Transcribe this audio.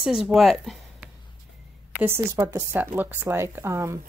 This is what the set looks like.